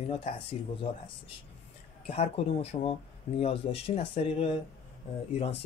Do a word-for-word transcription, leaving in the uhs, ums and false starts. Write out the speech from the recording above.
اینا تاثیرگذار هستش که هر کدوم شما نیاز داشتین از طریق ایران.